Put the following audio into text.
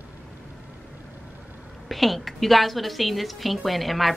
Pink. You guys would have seen this pink one in my